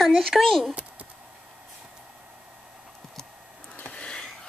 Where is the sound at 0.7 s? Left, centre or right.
Right.